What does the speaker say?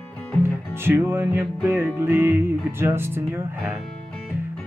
Chewing your big league, adjusting your hat.